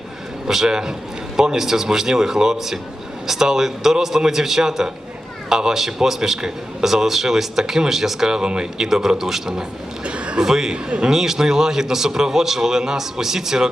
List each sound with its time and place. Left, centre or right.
0.4 s a man's voice: centre
8.3 s a man's voice: centre
10.1 s a sound: right
10.4 s a man's voice: centre